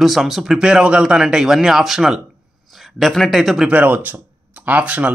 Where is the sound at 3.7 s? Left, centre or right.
Right.